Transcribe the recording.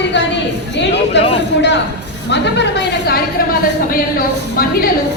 కానీ లేడీస్ డప్పులు కూడా మతపరమైన కార్యక్రమాల సమయంలో మహిళలు.